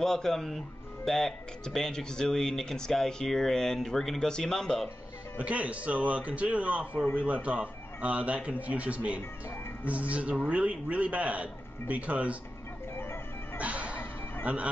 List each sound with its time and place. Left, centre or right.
0.0 s speech: centre
5.4 s speech: right
13.6 s music: right
14.4 s speech: right